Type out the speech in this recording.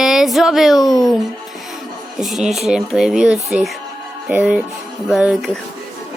Зробив, точніше, приб'ю цих великих.